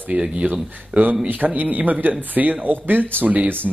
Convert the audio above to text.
Reagieren. Ich kann Ihnen immer wieder empfehlen, auch Bild zu lesen.